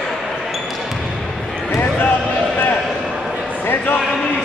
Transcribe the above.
Hands up, knees back. Hands off the knees.